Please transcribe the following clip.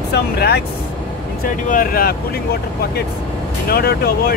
Some rags inside your cooling water pockets in order to avoid.